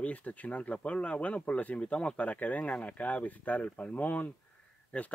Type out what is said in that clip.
Vista, Chinantla, Puebla. Bueno, pues les invitamos para que vengan acá a visitar el Palmón.